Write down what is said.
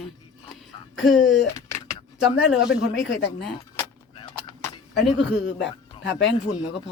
คือ จำได้เลยว่าเป็นคนไม่เคยแต่งหน้า อันนี้ก็คือแบบทาแป้งฝุ่นแล้วก็พอ